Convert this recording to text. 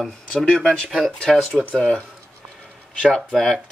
So I'm gonna do a bench test with the shop vac.